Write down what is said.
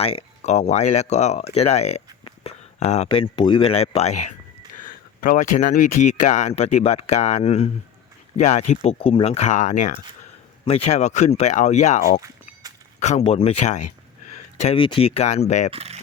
กองไว้แล้วก็จะได้ เป็นปุ๋ยเป็นอะไรไป เพราะว่าฉะนั้นวิธีการปฏิบัติการ หญ้าที่ปกคลุมหลังคาเนี่ย ไม่ใช่ว่าขึ้นไปเอาหญ้าออก ข้างบนไม่ใช่ ใช้วิธีการแบบ